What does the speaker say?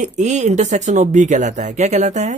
A intersection of B कहलाता है। क्या कहलाता है?